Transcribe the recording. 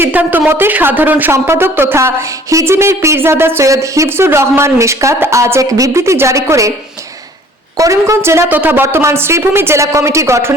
সিদ্ধান্ত মতে সাধারণ সম্পাদক তথা হিজিমের পীরজাদা সৈয়দ হিফজুর রহমান মিশকাত আজ এক বিবৃতি জারি করে করিমগঞ্জ জেলা তথা বর্তমান শ্রীভূমি জেলা কমিটি গঠন।